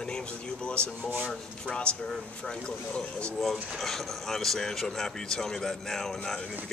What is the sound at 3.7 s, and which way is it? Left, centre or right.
Speech, centre.